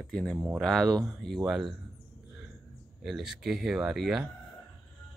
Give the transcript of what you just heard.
Tiene morado, igual el esqueje varía.